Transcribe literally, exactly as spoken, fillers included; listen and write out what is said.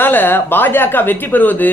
பாஜக வெற்றி பெறுவது.